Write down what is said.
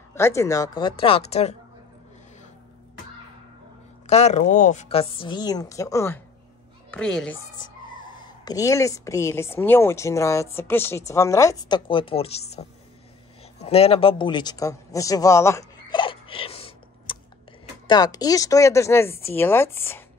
Одинаково. Трактор. Коровка, свинки. Ой, прелесть. Прелесть, прелесть. Мне очень нравится. Пишите, вам нравится такое творчество? Это, наверное, бабулечка вышивала. Так, и что я должна сделать?